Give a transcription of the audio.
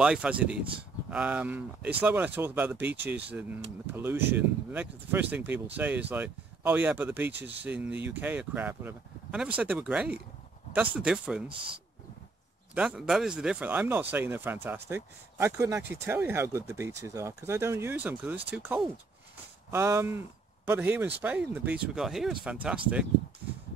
Life as it is. It's like when I talk about the beaches and the pollution, the first thing people say is like, oh yeah, but the beaches in the UK are crap, whatever. I never said they were great. That's the difference. That is the difference. I'm not saying they're fantastic. I couldn't actually tell you how good the beaches are because I don't use them because it's too cold. But here in Spain, the beach we got here is fantastic.